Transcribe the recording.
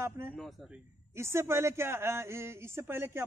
आपने? No sir. इससे पहले क्या?